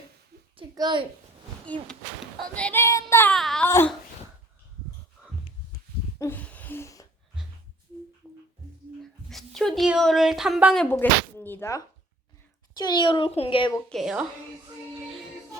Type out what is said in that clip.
지금 이 내린다. 스튜디오를 탐방해 보겠습니다. 스튜디오를 공개해 볼게요.